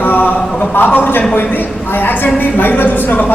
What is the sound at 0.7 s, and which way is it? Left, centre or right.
A woman's voice, left.